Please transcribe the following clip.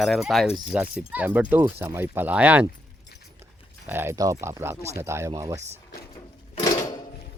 Karera tayo sa September 2 sa may Palayan. Kaya ito, pa-practice na tayo, mga boss.